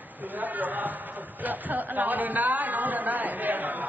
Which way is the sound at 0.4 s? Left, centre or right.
Right.